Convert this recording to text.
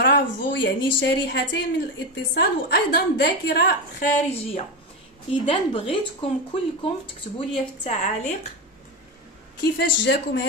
برافو، يعني شريحتين من الاتصال وأيضا ذاكره خارجية. إذا بغيتكم كلكم تكتبوا لي في التعاليق كيفاش جاكم.